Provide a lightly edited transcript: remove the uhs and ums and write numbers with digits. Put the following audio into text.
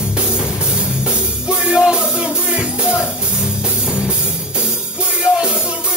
We are the reason. We are the